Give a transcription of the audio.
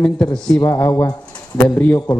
Reciba agua del río Colorado.